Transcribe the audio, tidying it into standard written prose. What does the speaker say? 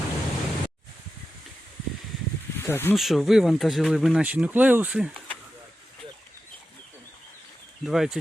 Так, ну що, вивантажили ми наші нуклеуси.